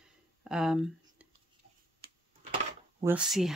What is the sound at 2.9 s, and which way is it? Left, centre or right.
Speech, centre.